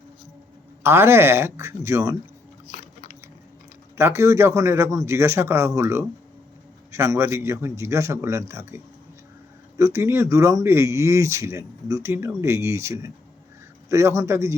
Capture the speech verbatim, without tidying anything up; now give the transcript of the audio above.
আর একজন, তাকেও যখন এরকম জিজ্ঞাসা করা হলো, সাংবাদিক যখন জিজ্ঞাসা করলেন তাকে, তো তিনি দু রাউন্ডে এগিয়েই ছিলেন, দু তিন রাউন্ডে এগিয়েছিলেন। তো যখন তাকে।